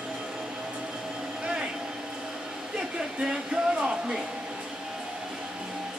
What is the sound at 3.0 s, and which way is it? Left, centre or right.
Speech, right.